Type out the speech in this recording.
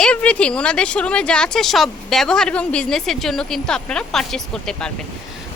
Everything ওনাদের শোরুমে যা আছে সব ব্যবহার এবং বিজনেসের জন্য কিন্তু আপনারা পারচেস করতে পারবেন।